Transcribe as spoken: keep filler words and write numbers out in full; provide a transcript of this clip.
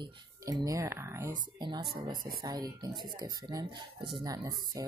in their eyes, and also what society thinks is good for them, which is not necessarily.